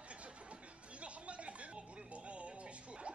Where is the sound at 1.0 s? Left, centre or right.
Right.